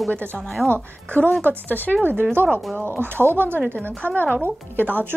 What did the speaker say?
보게 되잖아요. 그러니까 진짜 실력이 늘더라고요. 좌우 반전이 되는 카메라로 이게 나중에.